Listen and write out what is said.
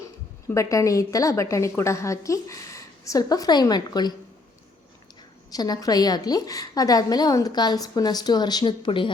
ಬಟಾಣಿ ಇತ್ತಲ್ಲ, ಬಟಾಣಿ ಕೂಡ ಹಾಕಿ ಸ್ವಲ್ಪ ಫ್ರೈ ಮಾಡ್ಕೊಳ್ಳಿ. ಚೆನ್ನಾಗಿ ಫ್ರೈ ಆಗಲಿ. ಅದಾದಮೇಲೆ ಒಂದು ಕಾಲು ಸ್ಪೂನಷ್ಟು ಅರಿಶಿಣದ ಪುಡಿ.